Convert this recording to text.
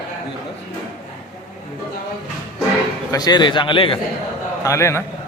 कसे आहे रे? चांगले आहे का? चांगले आहे ना?